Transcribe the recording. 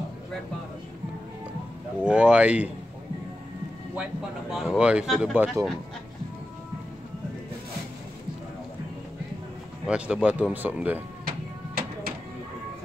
Red bottom. Why? White on the bottom. Why for the bottom? Watch the bottom something there.